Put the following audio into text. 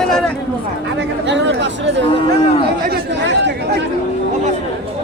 500।